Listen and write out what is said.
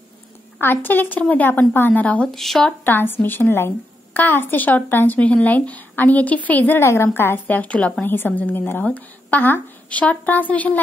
आजच्या लेक्चरमध्ये आपण पाहणार आहोत short transmission line. काय असते short transmission line आणि याची फेजर डायग्राम काय असते ॲक्च्युअल आपण हे समजून घेणार आहोत. पहा, शॉर्ट ट्रान्समिशन.